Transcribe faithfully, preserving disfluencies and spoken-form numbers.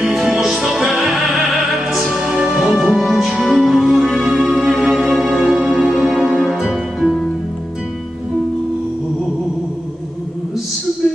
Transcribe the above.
Most a perc a búcsú.